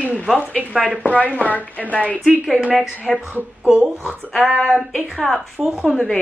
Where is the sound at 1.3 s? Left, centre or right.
Left.